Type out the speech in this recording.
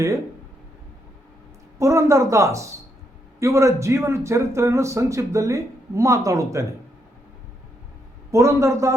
ಪುರಂದರ್ ದಾಸ್ ಇವರ ಜೀವನ ಚರಿತ್ರೆಯನ್ನು ಸಂಕ್ಷಿಪ್ತದಲ್ಲಿ ಮಾತನಾಡುತ್ತೇನೆ. ಪುರಂದರ್ ದಾಸ್.